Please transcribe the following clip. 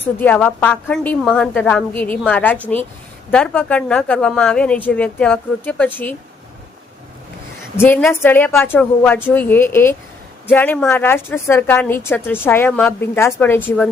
સુધી આવા પાખંડી મહંત રામગીરી મહારાજની ધરપકડ ન કરવામાં આવે અને જે વ્યક્તિ આવા કૃત્ય પછી જેલના સળિયા પાછળ હોવા જોઈએ, એ જાણે મહારાષ્ટ્ર સરકારની છત્રછાયામાં બિંદાસપણે જીવન.